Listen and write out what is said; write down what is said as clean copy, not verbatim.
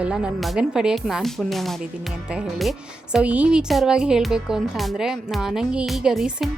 ನನ್ನ ಮಗನ ಪಡೆಯೋಕ್ಕೆ ನಾನು ಪುಣ್ಯ ಮಾಡಿದ್ದೀನಿ ಅಂತ ಹೇಳಿ. ಸೊ ಈ ವಿಚಾರವಾಗಿ ಹೇಳಬೇಕು ಅಂತ ಅಂದರೆ, ನನಗೆ ಈಗ ರೀಸೆಂಟ್.